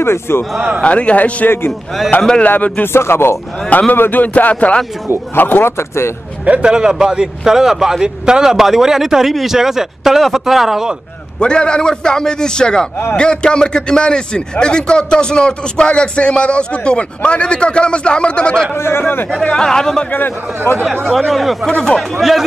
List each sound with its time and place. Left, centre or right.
0.0 s speech: left
0.8 s a man's voice: left
2.8 s speech: left
3.9 s speech: left
5.3 s a man's voice: left
5.7 s speech: left
6.4 s a man's voice: right; by 11.0 s centre
11.3 s a man's voice: centre
18.8 s speech: left
19.5 s a man's voice: centre
20.1 s speech: left
21.3 s a man's voice: centre
21.6 s a man's voice: centre
22.2 s a man's voice: centre